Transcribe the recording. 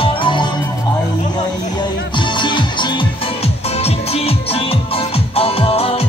Ay ay ay, çik çik çik, çik çik çik, aha.